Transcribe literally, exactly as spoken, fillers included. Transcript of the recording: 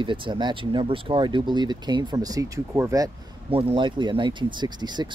It's a matching numbers car. I do believe it came from a C two Corvette, more than likely a nineteen sixty-six.